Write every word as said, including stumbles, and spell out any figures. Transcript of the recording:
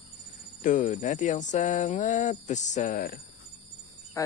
Donat yang sangat besar.